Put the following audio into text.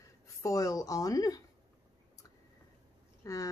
Foil on.